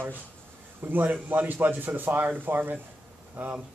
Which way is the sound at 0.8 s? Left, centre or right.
Right.